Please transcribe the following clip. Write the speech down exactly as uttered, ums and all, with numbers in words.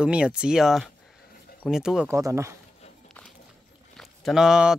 Tụi mình ở chỉ à cũng như tu có tao nó cho nó.